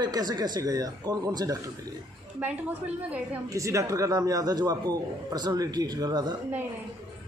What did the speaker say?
कैसे कैसे गए आप, कौन कौन से डॉक्टर पे गए? मेंटल हॉस्पिटल में गए थे हम। किसी डॉक्टर का नाम याद है जो आपको पर्सनली ट्रीट कर रहा था? नहीं।